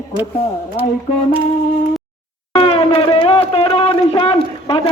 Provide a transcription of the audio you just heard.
কথা রাইকো না। তরুণ ঈশান।